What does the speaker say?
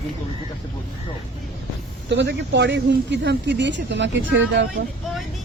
তোমাদেরকে পরে হুমকি ধামকি দিয়েছে তোমাকে ছেড়ে দেওয়ার পর? ওই দিন।